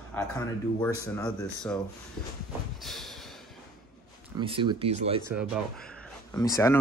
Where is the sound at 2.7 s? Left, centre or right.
Centre.